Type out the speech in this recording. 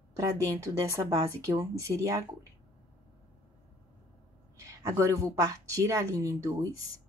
Pra dentro dessa base que eu inseri a agulha. Agora, eu vou partir a linha em dois.